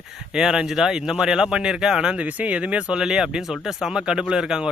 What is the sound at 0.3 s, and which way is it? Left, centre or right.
Speech, centre.